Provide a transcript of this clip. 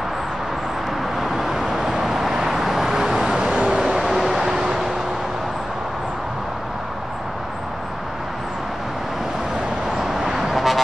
(no speech)